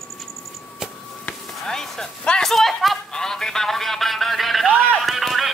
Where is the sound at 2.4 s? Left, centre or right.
Centre.